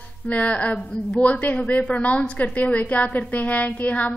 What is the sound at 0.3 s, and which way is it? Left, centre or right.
A woman's voice, left.